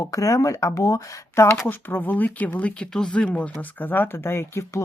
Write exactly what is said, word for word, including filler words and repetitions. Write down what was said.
Кремль, або також про великі-великі тузи, можна сказати, да, які впливають.